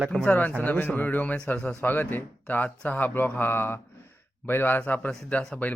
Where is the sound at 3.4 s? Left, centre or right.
Left.